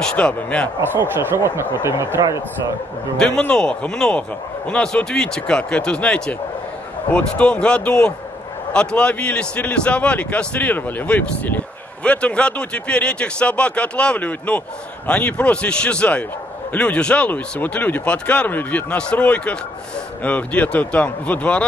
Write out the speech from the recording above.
Масштабами, а? А сколько сейчас животных вот именно травится, убивают? Да много, много. У нас вот видите как, это знаете, вот в том году отловили, стерилизовали, кастрировали, выпустили. В этом году теперь этих собак отлавливают, ну, они просто исчезают. Люди жалуются, вот люди подкармливают где-то на стройках, где-то там во дворах.